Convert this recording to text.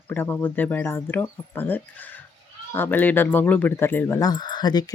ಬಿಡಮ್ಮ, ಮುದ್ದೆ ಬೇಡ ಅಂದರು ಅಪ್ಪನೇ. ಆಮೇಲೆ ನನ್ನ ಮಗಳು ಬಿಡ್ತಾಯಿರ್ಲಿಲ್ವಲ್ಲ, ಅದಕ್ಕೆ.